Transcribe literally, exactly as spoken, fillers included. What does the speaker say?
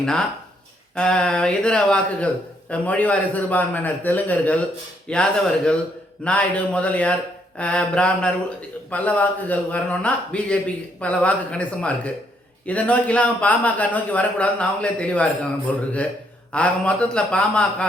ஆஹ் இதர வாக்குகள், மொழிவாரி சிறுபான்மையினர், தெலுங்கர்கள், யாதவர்கள், நாயுடு, முதலியார், ஆஹ் பிராமணர், பல வாக்குகள் வரணும்னா பிஜேபி பல வாக்கு கணிசமாக இருக்குது. இதை நோக்கிலாம் பாமக நோக்கி வரக்கூடாதுன்னு அவங்களே தெளிவாக இருக்காங்க போல் இருக்கு. ஆக மொத்தத்தில் பாமக.